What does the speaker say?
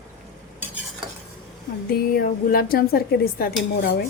अगदी गुलाबजामसारखे दिसतात हे मोरावळे.